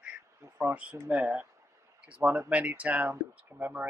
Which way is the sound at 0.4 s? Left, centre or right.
Right.